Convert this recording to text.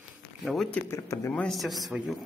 А вот теперь поднимайся в свою.